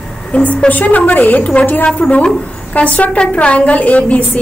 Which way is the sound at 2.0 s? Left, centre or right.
Centre.